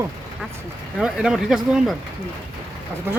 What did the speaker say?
আছে। এটা আমার ঠিক আছে তো নাম্বার? আচ্ছা।